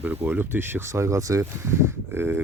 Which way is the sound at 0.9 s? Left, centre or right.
Right.